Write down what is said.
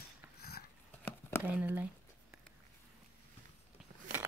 Tegner line.